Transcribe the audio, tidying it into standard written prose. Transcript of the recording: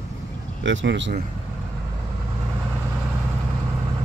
Да, смотри, смотри.